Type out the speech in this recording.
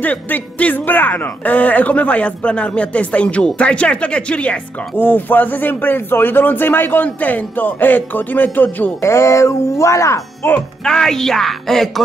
Ti sbrano! E come fai a sbranarmi a testa in giù? Stai certo che ci riesco! Uffa, sei sempre il solito, non sei mai contento! Ecco, ti metto giù. E voilà! Oh, aia! Ecco,